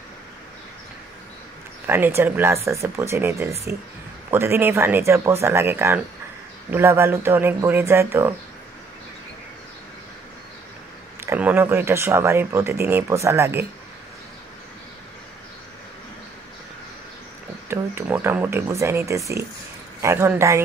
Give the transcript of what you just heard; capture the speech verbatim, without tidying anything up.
ফার্নিচারগুলো আস্তে আস্তে পুছে নিতেছি। প্রতিদিনই ফার্নিচার পোছা লাগে, কারণ ধুলাবালুতে অনেক ভরে যায়। তো আমি মনে করি এটা সবারই প্রতিদিনই পোছা লাগে। তো একটু মোটামুটি গুছাই নিতেছি। এখন ডাইনিং।